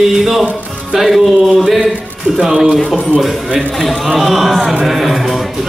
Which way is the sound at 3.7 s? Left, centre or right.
Centre.